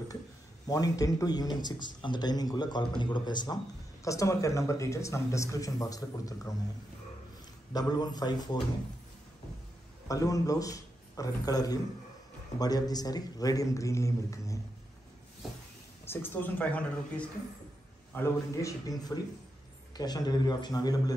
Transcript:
இருக்குது. Morning 10 to evening 6 அந்த டைமிங்குள்ளே கால் பண்ணி கூட பேசலாம். Customer care number details நம்ம டிஸ்கிரிப்ஷன் பாக்ஸில் கொடுத்துருக்குறோங்க. 1154ங்க. பல்லுவன் ப்ளவுஸ் ரெட் கலர்லேயும் body of the saree radium க்ரீன்லேயும் இருக்குங்க. 6500 ருபீஸ்க்கு all over India shipping free, cash on delivery option available.